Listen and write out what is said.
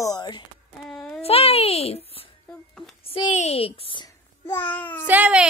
5, 6, 7.